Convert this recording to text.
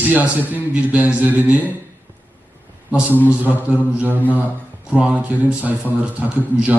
Siyasetin bir benzerini nasıl mızrakların uçlarına Kur'an-ı Kerim sayfaları takıp mücadele